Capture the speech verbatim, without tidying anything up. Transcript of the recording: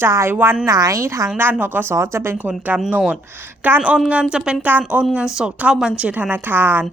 จ่ายวันไหนทางด้านธกสจะเป็นคนกำหนด การโอนเงินจะเป็นการโอนเงินสดเข้าบัญชีธนาคาร